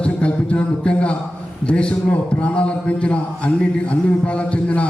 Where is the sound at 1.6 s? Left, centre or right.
Centre.